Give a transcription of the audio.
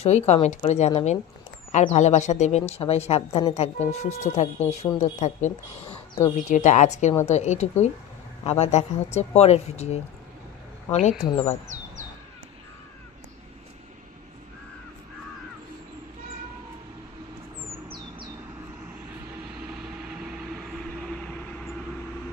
Comment করে জানাবেন আর ভালোবাসা দেবেন। সবাই সাবধানে থাকবেন, সুস্থ থাকবেন, সুন্দর থাকবেন। তো ভিডিওটা আজকের মতো এটুকুই, আবার দেখা হচ্ছে পরের ভিডিওয়। অনেক ধন্যবাদ।